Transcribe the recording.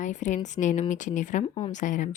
Hi friends, నేను మీ చిన్ని from ఓం సాయిరామ్.